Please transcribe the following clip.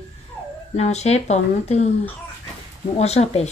No seb pom mus twg mus ua zog pem.